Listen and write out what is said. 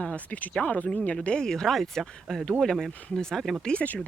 Співчуття, розуміння людей, граються долями, не знаю, прямо тисяч людей.